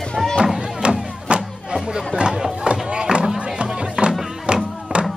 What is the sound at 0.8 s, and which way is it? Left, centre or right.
Music, right.